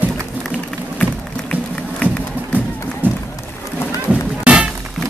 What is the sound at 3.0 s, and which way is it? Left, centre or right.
Run, right.